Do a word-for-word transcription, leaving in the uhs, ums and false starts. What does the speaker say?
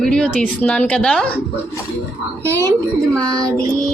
Video తీస్తున్నాను కదా. ఏంటిది మాది?